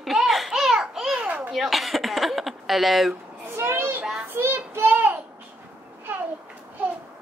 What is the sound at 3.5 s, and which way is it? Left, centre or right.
Children playing, right.